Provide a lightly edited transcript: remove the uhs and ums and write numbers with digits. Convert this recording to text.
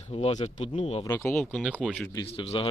Лазять по дну, а в раколовку не хочуть лізти взагалі.